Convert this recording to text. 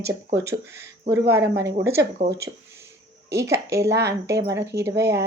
చెప్పుకోవచ్చు, గురువారం అని కూడా చెప్పుకోవచ్చు. ఇక ఎలా అంటే మనకు 26.